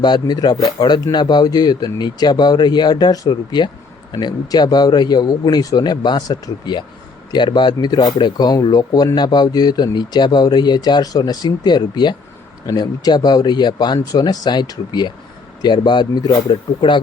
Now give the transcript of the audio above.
બાદ મિત્રો, આપણે અડદના ભાવ જોઈએ તો નીચા ભાવ રહ્યા 1800 રૂપિયા અને ઊંચા ભાવ રહ્યા 1962 રૂપિયા. ત્યારબાદ મિત્રો, આપણે ઘઉં લોકવનના ભાવ જોઈએ તો નીચા ભાવ રહ્યા 470 રૂપિયા અને ઊંચા ભાવ રહ્યા 560 રૂપિયા. ત્યારબાદ મિત્રો, આપણે ટુકડા.